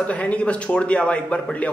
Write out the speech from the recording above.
तो है नहीं कि बस छोड़ दिया हुआ, एक बार पढ़ लिया।